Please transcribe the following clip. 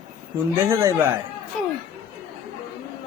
কোন দেশে যাইবাই?